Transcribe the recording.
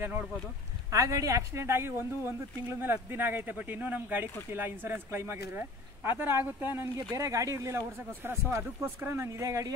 ನೋಡ್ಬೋದು. ಆ ಗಾಡಿ ಆಕ್ಸಿಡೆಂಟ್ ಆಗಿ ಒಂದು ತಿಂಗಳ ಮೇಲೆ 10 ದಿನ ಆಗೈತೆ. ಬಟ್ ಇನ್ನೂ ನಮ್ಮ ಗಾಡಿ ಕೊಟ್ಟಿಲ್ಲ, ಇನ್ಸೂರೆನ್ಸ್ ಕ್ಲೈಮ್ ಆಗಿದ್ರೆ ಆ ಥರ ಆಗುತ್ತೆ. ನನಗೆ ಬೇರೆ ಗಾಡಿ ಇರಲಿಲ್ಲ ಓಡಿಸೋಕ್ಕೋಸ್ಕರ, ಸೊ ಅದಕ್ಕೋಸ್ಕರ ನಾನು ಇದೇ ಗಾಡಿ.